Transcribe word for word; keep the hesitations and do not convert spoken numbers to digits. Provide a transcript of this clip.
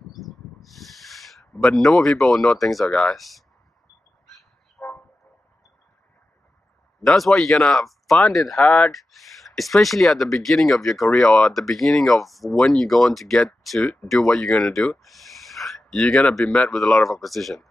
But normal people will not think so, guys. That's why you're gonna find it hard, especially at the beginning of your career or at the beginning of when you're going to get to do what you're gonna do. You're gonna be met with a lot of opposition.